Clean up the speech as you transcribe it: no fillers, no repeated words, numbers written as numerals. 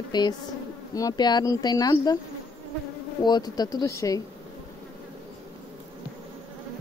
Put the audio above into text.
Pensa, um apiário não tem nada, o outro tá tudo cheio.